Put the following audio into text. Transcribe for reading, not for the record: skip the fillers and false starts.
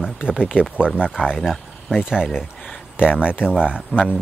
จะไปเก็บขวดมาขายนะไม่ใช่เลยแต่หมายถึงว่ามัน